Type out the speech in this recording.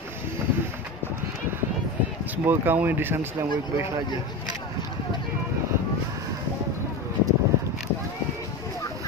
Semoga kamu yang di sana sedang baik-baik saja.